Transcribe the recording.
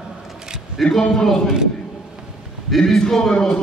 І контррозвідки, і військової розвідки.